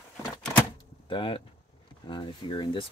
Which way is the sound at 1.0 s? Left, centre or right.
Left.